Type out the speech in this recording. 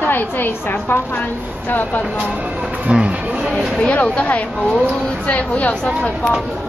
都係即係想幫翻周一斌咯。佢一路都係好即係好有心去幫。